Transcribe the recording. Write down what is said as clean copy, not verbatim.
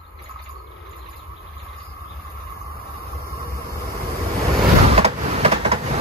(no speech)